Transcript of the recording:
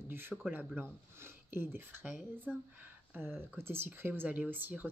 Du chocolat blanc et des fraises. Côté sucré, vous allez aussi